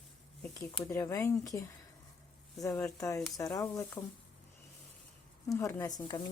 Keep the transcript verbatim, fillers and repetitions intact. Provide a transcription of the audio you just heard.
Такі кудрявенькі, завертаються равликом. Гарнесенька.